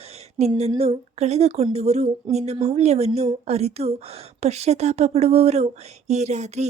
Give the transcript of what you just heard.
ನಿನ್ನನ್ನು ಕಳೆದುಕೊಂಡವರು ನಿನ್ನ ಮೌಲ್ಯವನ್ನು ಅರಿತು ಪಶ್ಚಾತ್ತಾಪ ಪಡುವವರು. ಈ ರಾತ್ರಿ.